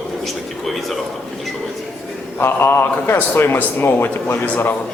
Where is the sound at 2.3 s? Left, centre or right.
Left.